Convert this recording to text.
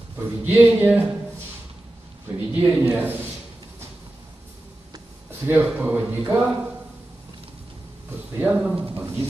Поведение сверхпроводника в постоянном магнитном.